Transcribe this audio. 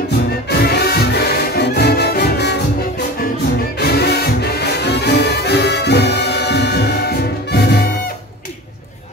(no speech)